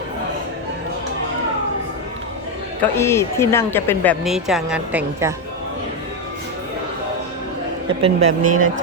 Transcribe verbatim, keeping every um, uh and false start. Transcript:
เก้าอี้ที่นั่งจะเป็นแบบนี้จ้ะงานแต่งจ้ะ จะเป็นแบบนี้นะ